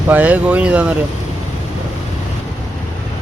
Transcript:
പഴയ കോയിൻ ഇതാണെന്നറിയാം.